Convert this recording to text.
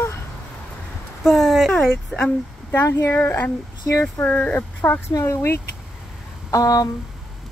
But yeah, I'm down here. I'm here for approximately a week.